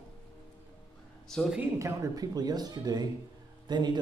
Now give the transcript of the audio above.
So if he encountered people yesterday, then he